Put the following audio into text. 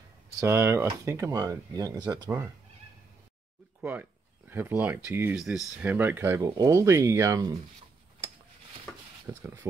So I think I might yank this out tomorrow. I would quite have liked to use this handbrake cable. All the that's going to fall.